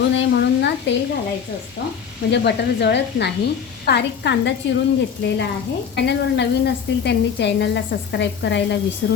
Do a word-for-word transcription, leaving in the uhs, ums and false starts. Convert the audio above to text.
नये म्हणून ना तेल घालायचं असतं, म्हणजे बटर जळत नाही. बारीक कांदा चिरून घेतलेला आहे. चॅनलवर नवीन असतील त्यांनी चॅनलला सबस्क्राईब करायला विसरू.